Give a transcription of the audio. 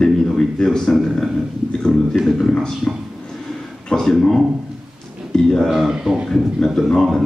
Des minorités au sein des communautés d'agglomération. Troisièmement, il y a donc maintenant la